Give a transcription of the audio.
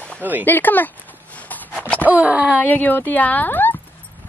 Lily. 릴리, come on. 우와, 여기 어디야?